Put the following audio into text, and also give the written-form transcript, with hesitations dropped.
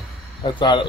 I thought it